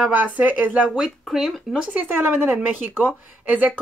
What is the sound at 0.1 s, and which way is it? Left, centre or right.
Speech, right.